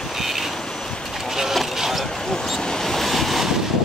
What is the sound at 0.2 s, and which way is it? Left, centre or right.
Vehicle, centre.